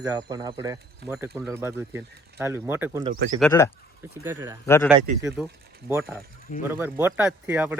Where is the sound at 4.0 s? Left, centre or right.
Centre.